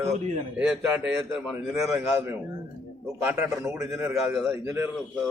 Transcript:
వేయచ్చా అంటే వేయచ్చా, మనం ఇంజనీర్ కాదు మేము. నువ్వు కాంట్రాక్టర్, నువ్వు కూడా ఇంజనీర్ కాదు కదా. ఇంజనీర్.